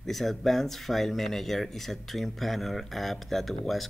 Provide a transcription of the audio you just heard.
This advanced file manager is a twin panel app that was